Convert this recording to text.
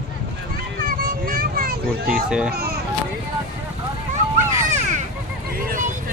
કુર્તી છે.